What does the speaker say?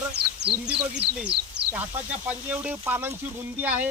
रुंदी बघितली की हाताच्या पंजे एवढी पानांची रुंदी आहे.